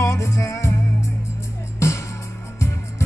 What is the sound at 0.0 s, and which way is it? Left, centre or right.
Music, left.